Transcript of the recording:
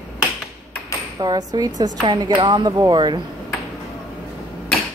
Thora Sweets is trying to get on the board.